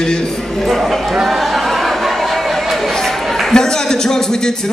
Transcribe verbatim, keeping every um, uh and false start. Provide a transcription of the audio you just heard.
It is. They're not the drugs we did tonight.